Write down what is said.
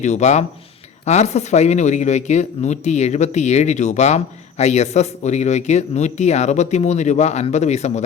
രൂപ. RSS 5-ന് ഒരു കിലോയ്ക്ക് 177 രൂപ. ISS ഒരു കിലോയ്ക്ക് 163 രൂപ 50 പൈസ മുതൽ.